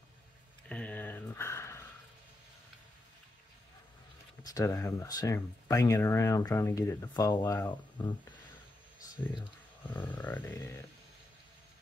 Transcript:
And instead of having to sit here and bang it around trying to get it to fall out. And see if alrighty.